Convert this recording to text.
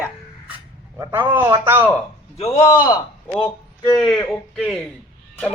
બતાવો, બતાવો. જોવો. Okay okay. ચલો.